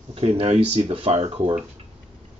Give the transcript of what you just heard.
Okay, now you see the Firecore.